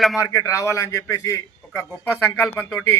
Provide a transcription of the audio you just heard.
Market రావాలని చెప్పేసి ఒక గొప్ప సంకల్పంతో.